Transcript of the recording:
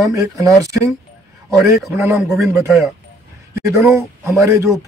नाम एक अनार सिंह और एक अपना नाम गोविंद बताया। ये दोनों हमारे जो।